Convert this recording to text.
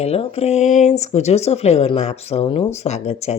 Hello friends, ગુજરસો ફ્લેવરમાં આપ સૌનું સ્વાગત છે.